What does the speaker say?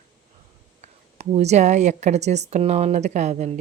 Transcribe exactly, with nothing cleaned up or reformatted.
పూజ ఎక్కడ చేసుకున్నాం అన్నది కాదండి.